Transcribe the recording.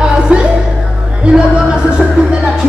Así. Y luego me hace sentir de la.